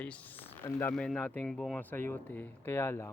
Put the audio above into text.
Guys, ang dami nating bunga sayote, kaya lang.